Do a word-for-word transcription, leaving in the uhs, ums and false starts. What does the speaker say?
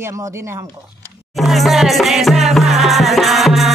मोदी ने हमको। बटन दबाना।